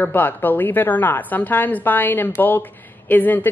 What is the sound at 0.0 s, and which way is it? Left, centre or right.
A woman's voice, left.